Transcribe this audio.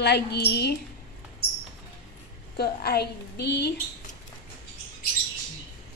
Lagi ke ID.